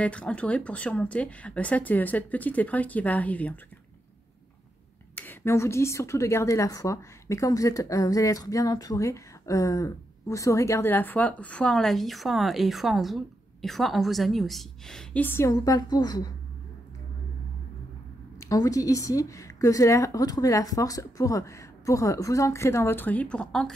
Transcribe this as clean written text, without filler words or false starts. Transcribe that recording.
Être entouré pour surmonter cette petite épreuve qui va arriver en tout cas. Mais on vous dit surtout de garder la foi. Mais comme vous allez être bien entouré, vous saurez garder la foi, foi en la vie, foi en vous et foi en vos amis aussi. Ici, on vous parle pour vous. On vous dit ici que vous allez retrouver la force pour vous ancrer dans votre vie, pour ancrer.